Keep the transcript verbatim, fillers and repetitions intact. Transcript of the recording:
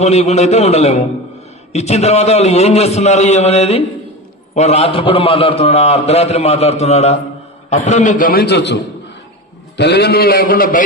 Phone ఇవ్వకుండా అయితే ఉండలేము. ఇచ్చిన తర్వాత వాళ్ళు ఏం చేస్తున్నారు ఏమనేది, వాడు రాత్రిపూట మాట్లాడుతున్నాడా, అర్ధరాత్రి మాట్లాడుతున్నాడా, అప్పుడే మీకు గమనించవచ్చు. తల్లిదండ్రులు లేకుండా బయట.